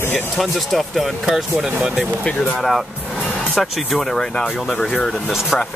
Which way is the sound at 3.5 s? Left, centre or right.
Centre.